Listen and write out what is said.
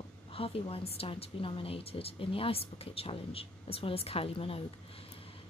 Harvey Weinstein to be nominated in the Ice Bucket Challenge, as well as Kylie Minogue.